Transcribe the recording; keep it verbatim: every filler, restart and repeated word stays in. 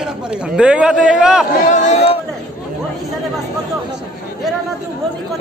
देगा देगा। वो भी सिलेबस को तो मेरा ना तू वो भी।